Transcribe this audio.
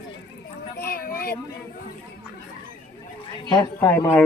First time out.